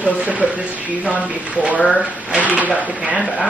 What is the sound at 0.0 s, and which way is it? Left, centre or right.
Speech, right.